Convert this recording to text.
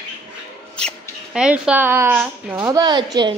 Elsa, no.